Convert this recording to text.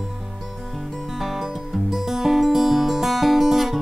(no speech)